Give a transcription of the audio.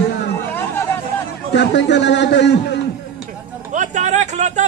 Captain के अलावा कोई? तारा खलोता।